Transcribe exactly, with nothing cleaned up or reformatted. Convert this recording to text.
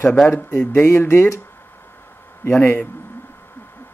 Möteber değildir. Yani.